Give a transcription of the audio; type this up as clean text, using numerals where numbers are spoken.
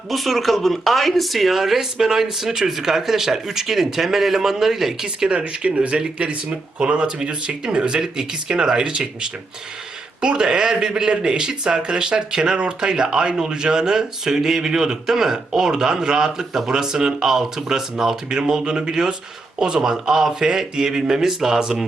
Bu soru kalıbının aynısı ya. Resmen aynısını çözdük arkadaşlar. Üçgenin temel elemanlarıyla ikizkenar üçgenin özellikleri isimli konu anlatım videosu çektim ya. Özellikle ikizkenar ayrı çekmiştim. Burada eğer birbirlerine eşitse arkadaşlar kenar ortayla aynı olacağını söyleyebiliyorduk değil mi? Oradan rahatlıkla burasının 6, burasının 6 birim olduğunu biliyoruz. O zaman AF diyebilmemiz lazım.